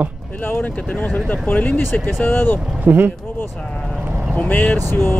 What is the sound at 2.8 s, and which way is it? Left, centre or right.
Speech, right.